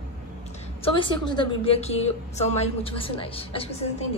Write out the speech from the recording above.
São versículos da Bíblia que são mais motivacionais. Acho que vocês entenderam.